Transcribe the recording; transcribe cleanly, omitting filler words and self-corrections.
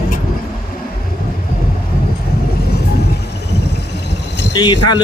ยังอยู่ท่าเรือ